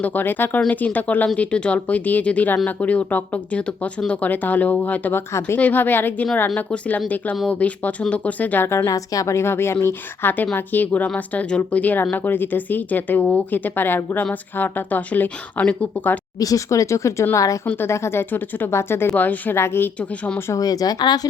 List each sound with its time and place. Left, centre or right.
0.0 s speech: left
8.6 s speech: left
8.9 s speech: left
16.4 s speech: left
17.3 s a woman's voice: left
17.8 s speech: left
19.1 s speech: left
19.5 s speech: left
20.0 s speech: centre
20.5 s speech: left